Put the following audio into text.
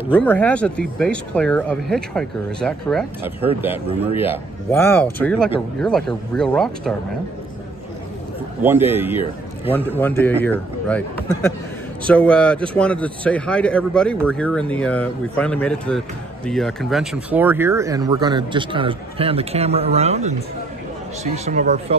Rumor has it the bass player of Hitchhiker, is that correct? I've heard that rumor, yeah. Wow, so you're like a real rock star, man. One day a year. One day a year, right. So just wanted to say hi to everybody. We're here in the, we finally made it to the convention floor here, and we're going to just kind of pan the camera around and see some of our fellow.